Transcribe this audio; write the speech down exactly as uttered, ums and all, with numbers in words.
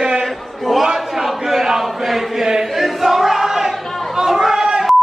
Watch how good I'll bake it. It's alright, alright.